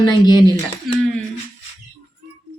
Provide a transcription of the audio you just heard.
ಅನ್ನಂಗೇನಿಲ್ಲ.